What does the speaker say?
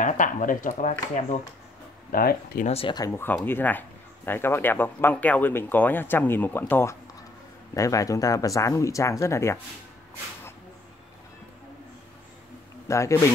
Tạm vào đây cho các bác xem thôi. Đấy, thì nó sẽ thành một khẩu như thế này. Đấy, các bác đẹp không? Băng keo bên mình có nhá, 100.000 một quặng to. Đấy, và chúng ta dán ngụy trang rất là đẹp. Đấy, cái bình.